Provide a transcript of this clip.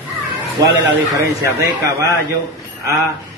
¿Cuál es la diferencia de caballo a